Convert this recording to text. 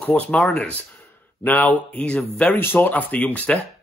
Coast Mariners. Now, he's a very sought-after youngster.